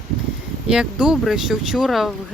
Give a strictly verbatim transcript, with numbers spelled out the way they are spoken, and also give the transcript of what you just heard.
Як добре, що вчора в